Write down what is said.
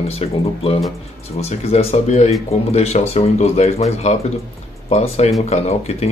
Em segundo plano. Se você quiser saber aí como deixar o seu Windows 10 mais rápido, passa aí no canal que tem.